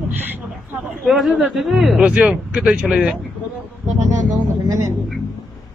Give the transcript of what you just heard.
Te va a ser detenido. Rocío, ¿qué te ha dicho la idea? Está mandando uno femenino.